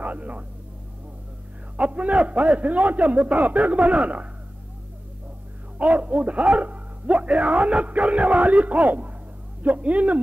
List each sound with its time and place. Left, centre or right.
0.0 s a sound: right
1.8 s a man's voice: right
5.8 s a man's voice: right